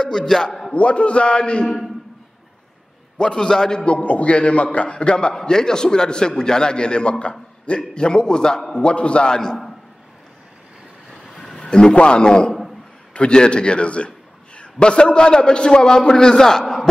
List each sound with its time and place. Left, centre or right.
0.0 s a man's voice: centre
0.7 s a man's voice: left
3.2 s a man's voice: left
11.3 s a sound: centre
11.7 s a man's voice: left